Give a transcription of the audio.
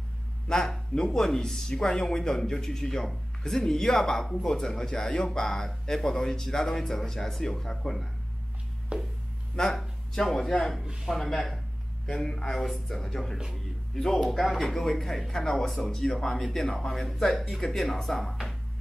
那如果你习惯用 Windows，你就继续用。可是你又要把 Google 整合起来，又把 Apple 东西、其他东西整合起来，是有它困难。那像我现在换了 Mac 跟 iOS 整合就很容易。比如说我刚刚给各位看到我手机的画面、电脑画面，在一个电脑上嘛。